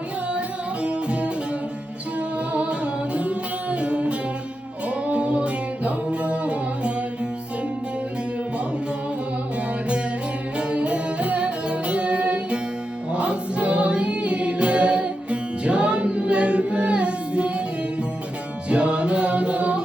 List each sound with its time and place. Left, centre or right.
0.3 s music: right
10.6 s music: right
18.7 s music: right